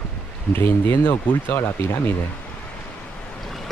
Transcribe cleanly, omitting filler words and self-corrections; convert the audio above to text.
Rindiendo culto a la pirámide.